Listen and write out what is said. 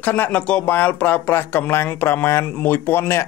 ខណៈនគរបាលប្រើប្រាស់កម្លាំងប្រមាណ1000នាក់។